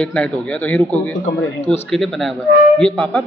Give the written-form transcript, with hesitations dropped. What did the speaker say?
Late night हो गया तो यहीं रुकोगे, तो कमरे हैं। तो उसके लिए बनाया हुआ है। ये पापा।